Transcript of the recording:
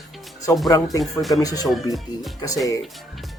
Sobrang thankful kami sa SoBT kasi.